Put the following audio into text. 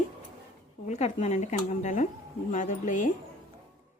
పువ్వులు కడుతున్నానండి కనకాంబరాలు మాధుర్లు.